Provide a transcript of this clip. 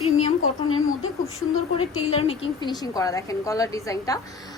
Premium কটনের মধ্যে খুব সুন্দর করে Taylor making finishing করা। দেখেন গলার ডিজাইনটা।